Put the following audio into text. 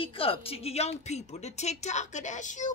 Speak up to your young people. The TikToker, that's you.